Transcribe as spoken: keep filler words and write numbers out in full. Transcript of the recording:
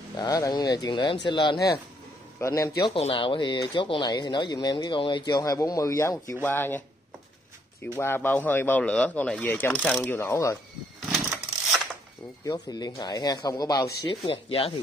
Đó, đặng chừng nữa em sẽ lên ha. Rồi anh em chốt con nào thì chốt con này thì nói dùm em cái con Echo hai bốn mươi giá một triệu ba nha. Triệu ba bao hơi bao lửa, con này về chăm xăng vô nổ rồi. Chốt thì liên hệ ha, không có bao ship nha, giá thì.